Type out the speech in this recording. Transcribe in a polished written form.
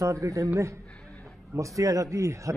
रात के टाइम में मस्ती आ जाती है।